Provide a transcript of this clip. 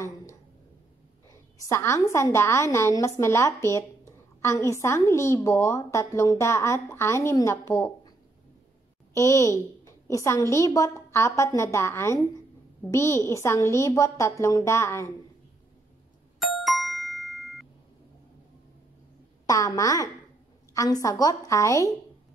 Saang sandaanan mas malapit ang 1,360? A. 1,400. B. 1,300. Tama! Ang sagot ay